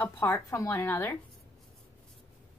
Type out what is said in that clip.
apart from one another.